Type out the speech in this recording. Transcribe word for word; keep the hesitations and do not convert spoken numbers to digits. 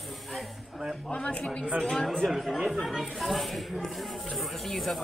Mama sleeping small.